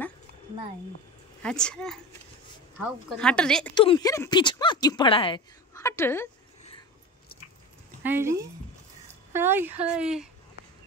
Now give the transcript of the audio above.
नहीं। अच्छा। हाँ। हट रे, तू मेरे पीछे क्यों पड़ा है? हट। अरे हाय हाय।